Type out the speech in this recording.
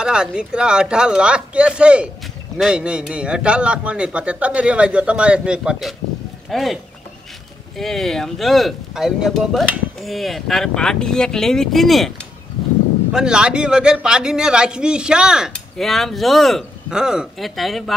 મારા દીકરા 18 લાખ કે છે. નહીં નહીં નહીં, 18 લાખમાં નહીં પતે. તમે રેવાઈ દો, તમારે જ નહીં પતે. એ સમજો. આવીને ગોબર. એ તારે પાડી એક લેવી હતી ને? પણ લાડી વગર પાડીને રાખવી શા? એ આમ જો. હા. એ તારી.